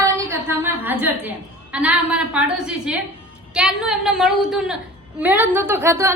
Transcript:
ની કથામાં હાજર છે અને આ અમારા પાડોશી છે. ક્યારનું એમને મળવું હતું, મેળ જ નતો ખાતો.